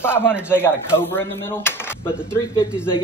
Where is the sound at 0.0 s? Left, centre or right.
Centre.